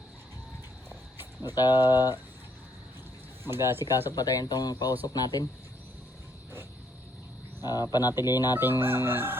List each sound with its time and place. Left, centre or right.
1.4 s speech: left
3.4 s chicken: right
4.1 s speech: left
7.6 s speech: left
8.8 s chicken: right